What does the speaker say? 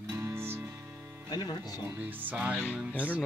I never heard the song. Only silence. I don't know.